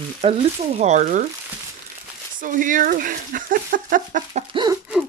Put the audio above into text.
A little harder. So here.